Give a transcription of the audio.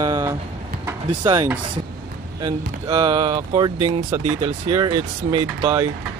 Designs. And according sa details here, it's made by